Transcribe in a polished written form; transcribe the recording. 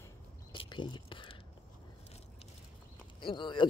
비행기풀. 이거 여기.